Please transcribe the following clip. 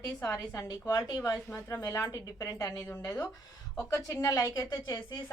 సారీస్ అండి. Quality wise మాత్రం ఎలాంటి డిఫరెంట్ అనేది ఉండదు. ఒక చిన్న లైక్ అయితే చేసి.